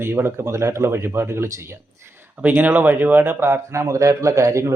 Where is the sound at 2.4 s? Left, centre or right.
Right.